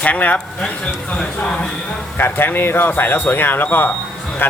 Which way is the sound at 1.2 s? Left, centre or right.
Centre.